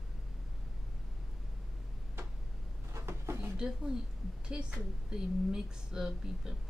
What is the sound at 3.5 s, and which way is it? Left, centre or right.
Speech, centre.